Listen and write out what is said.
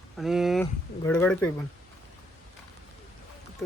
आणि गडगडतोय पण.